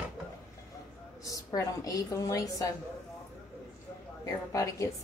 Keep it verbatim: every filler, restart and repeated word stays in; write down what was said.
Spread them evenly so everybody gets